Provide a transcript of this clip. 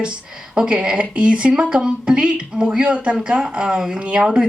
Okay, ಈ cinema complete ಮುಗಿಯೋ ತನಕ ಯಾವುದು.